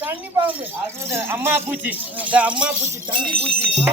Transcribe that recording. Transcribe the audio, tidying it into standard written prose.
தண்ணி பாம்பு. அது அம்மா பூச்சி, இந்த அம்மா பூச்சி, தண்ணி பூச்சி.